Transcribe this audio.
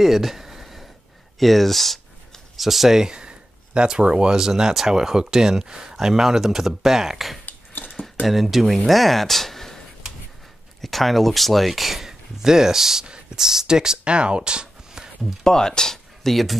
Did is, so say that's where it was and that's how it hooked in. I mounted them to the back, and in doing that, it kind of looks like this. It sticks out, but the